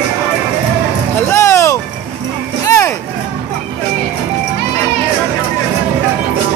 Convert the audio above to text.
Hello! Hey!